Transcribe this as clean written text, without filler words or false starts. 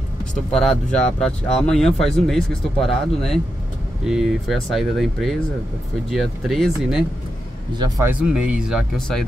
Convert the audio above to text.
Estou parado já amanhã faz um mês que eu estou parado, né? E foi a saída da empresa, foi dia 13, né? E já faz um mês já que eu saí.